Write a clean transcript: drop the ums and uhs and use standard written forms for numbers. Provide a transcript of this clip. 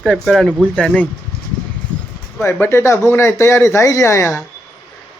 Subscribe કરવાનું ભૂલતા નહીં. ભાઈ, બટેટા ભૂંગળાની તૈયારી થાય છે અહીંયા.